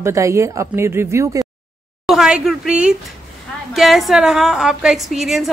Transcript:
बताइए अपने रिव्यू के। हाय गुरप्रीत, कैसा रहा आपका एक्सपीरियंस?